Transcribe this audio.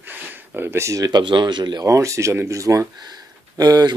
Si j'en ai pas besoin, je les range. Si j'en ai besoin, je